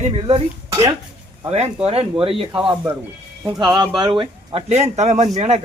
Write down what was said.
એની મિલદરી. કેમ? હવે એને તોરે ને મોરૈયે ખાવા આવવાનું હોય. હું ખાવા બારું હોય? એટલે એને તમે મને મેણા.